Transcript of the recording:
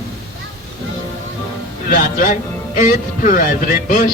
That's right, it's President Bush.